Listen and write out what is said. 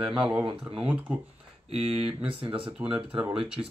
Je malo u ovom trenutku i mislim da se tu ne bi trebalo ići.